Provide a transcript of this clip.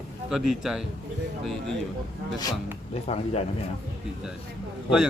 ก็ดีใจได้อยู่ได้ฟัง ได้ฟังดีใจนะพี่นะ ดีใจก็อย่าง